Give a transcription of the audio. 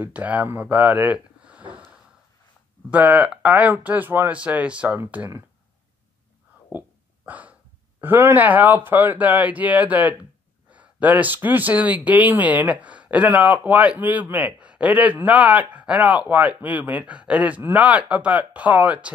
Damn about it. But I just want to say something. Who in the hell put the idea that exclusively gaming is an alt-white movement? It is not an alt-white movement. It is not about politics.